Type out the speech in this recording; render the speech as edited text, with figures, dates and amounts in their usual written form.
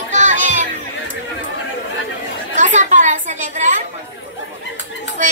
Cosa para celebrar fue.